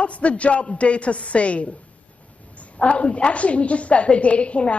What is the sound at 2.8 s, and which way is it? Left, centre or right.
Speech, left.